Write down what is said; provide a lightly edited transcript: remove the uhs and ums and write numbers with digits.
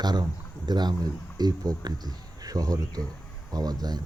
কারণ গ্রামের এই প্রকৃতি শহরে তো পাওয়া যায় না।